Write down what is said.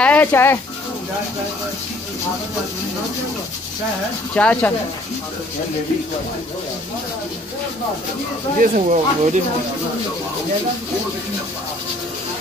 चाय है, चाय चाय चाय।